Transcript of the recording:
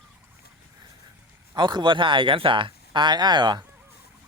เอาคือว่าถ่ายกันสาอายอ้ายวะ